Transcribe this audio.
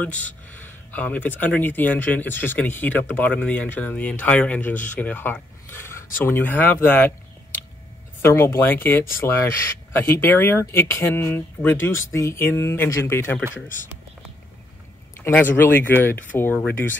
If it's underneath the engine, it's just going to heat up the bottom of the engine and the entire engine is just going to get hot. So when you have that thermal blanket slash a heat barrier, it can reduce the in-engine bay temperatures. And that's really good for reducing